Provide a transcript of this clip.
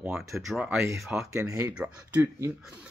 Want to drive. I fucking hate drive. Dude, you.